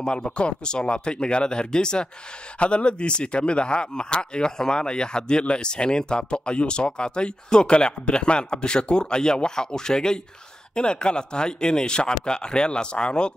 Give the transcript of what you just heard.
Maalmo ka hor kusoo laabtay magaalada Hargeysa, hadaladiisii ka mid ahaa "Maxaa iga xumaanaya haddii la isxiniin taabto?" ayuu soo qaatay. Sidoo kale Cabdiraxmaan Cabdishakuur ayaa waxa uu sheegay inay qalad tahay inay shacabka reer Laascaanood.